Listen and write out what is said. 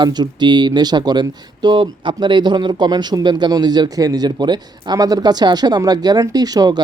চুট্টি নেশা করেন। তো আপনারা এই ধরনের কমেন্ট শুনবেন কেন নিজের খেয়ে নিজের পরে? আমাদের কাছে আসেন, আমরা গ্যারান্টি সহকারে।